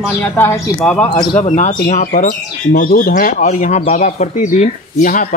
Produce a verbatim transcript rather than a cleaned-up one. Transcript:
मान्यता है कि बाबा अजगैबनाथ यहाँ पर मौजूद हैं और यहाँ बाबा प्रतिदिन यहाँ पर।